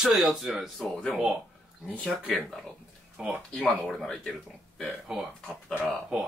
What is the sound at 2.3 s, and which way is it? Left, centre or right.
Speech, centre.